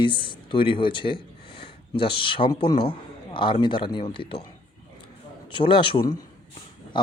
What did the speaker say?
তৈরি হয়েছে, যা সম্পূর্ণ আর্মি দ্বারা নিয়ন্ত্রিত। চলে আসুন।